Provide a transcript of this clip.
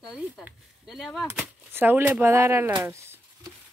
Dele abajo. Saúl les va a dar a las.